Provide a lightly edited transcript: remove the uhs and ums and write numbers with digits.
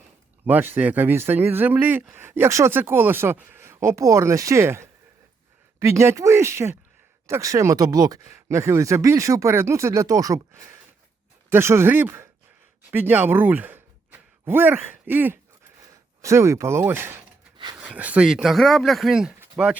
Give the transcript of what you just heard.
Бачите, яка відстань від землі. Якщо це колесо опорне ще піднять вище, так ще мотоблок нахилиться більше вперед. Ну, це для того, щоб те, що згріб, підняв руль вверх і все випало. Ось стоїть на граблях він, бачите.